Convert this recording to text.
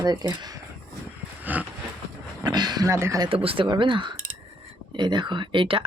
না দেখালে তো বুঝতে পারবে না। এই দেখো, এইটা।